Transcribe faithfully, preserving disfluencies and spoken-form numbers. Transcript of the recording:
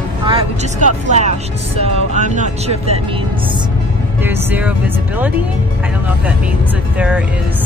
All right, we just got flashed, so I'm not sure if that means there's zero visibility. I don't know if that means that there is.